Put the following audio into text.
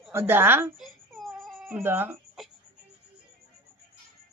వద్దా? వద్దా?